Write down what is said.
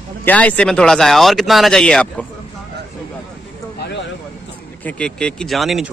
क्या हिस्से में थोड़ा सा आया, और कितना आना चाहिए आपको? देखें, केक की जान ही नहीं।